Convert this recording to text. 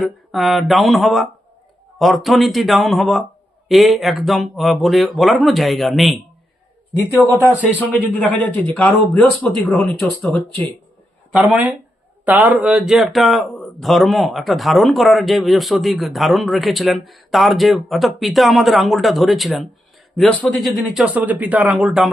Down হওয়া, অর্থনীতি down হওয়া, এ একদম বলার কোনো জায়গা নেই। দ্বিতীয় কথা, সেই সঙ্গে যদি দেখা যাচ্ছে যে কারো বৃহস্পতি গ্রহ নিচস্থ হচ্ছে, তার মানে তার যে একটা ধর্ম, একটা ধারণ করার যে বৃহস্পতি ধারণ রেখেছিলেন, তার যে অর্থাৎ পিতা আমাদের আঙুলটা ধরেছিলেন, বৃহস্পতি যদি নিচস্থ হচ্ছে পিতার আঙুলটা আমরা